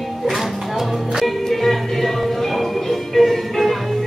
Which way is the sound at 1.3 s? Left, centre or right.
Centre.